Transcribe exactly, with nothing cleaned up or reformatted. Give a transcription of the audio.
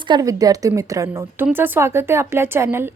नमस्कार विद्यार्थी मित्रांनो, तुमचं स्वागत आहे आपल्या चॅनल.